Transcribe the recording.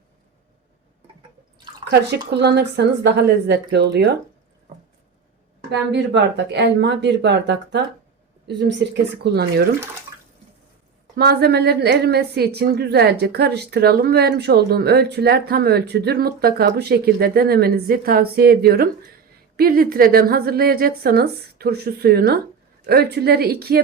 Karışık kullanırsanız daha lezzetli oluyor. Ben bir bardak elma, bir bardak da üzüm sirkesi kullanıyorum. Malzemelerin erimesi için güzelce karıştıralım. Vermiş olduğum ölçüler tam ölçüdür. Mutlaka bu şekilde denemenizi tavsiye ediyorum. 1 litreden hazırlayacaksanız turşu suyunu ölçüleri 2'ye